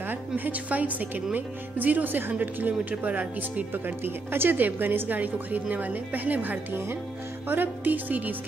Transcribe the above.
Car महज 5 second में 0 से 100 kilometre per hour की स्पीड पकड़ती है। अजय देवगन इस गाड़ी को खरीदने वाले पहले भारतीय हैं और अब टी सीरीज के।